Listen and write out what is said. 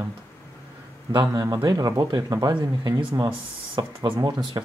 Данная модель работает на базе механизма с возможностью.